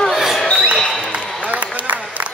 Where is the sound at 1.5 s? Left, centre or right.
Right.